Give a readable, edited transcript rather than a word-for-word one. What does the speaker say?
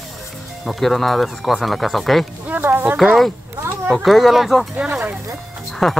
No quiero nada de esas cosas en la casa, ¿ok? ¿Ok? ¿Ok, Alonso? Yo no voy a hacer.